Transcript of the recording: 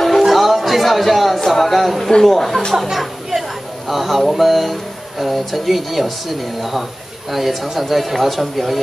好，介绍一下萨巴干部落。啊，好，我们成军已经有4年了哈，那也常常在铁花村表演。